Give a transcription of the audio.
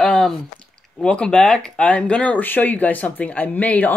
Welcome back. I'm gonna show you guys something I made on.